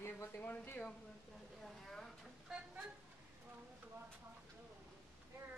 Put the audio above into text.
Of what they want to do. Yeah. Well, there's a lot of possibilities. There.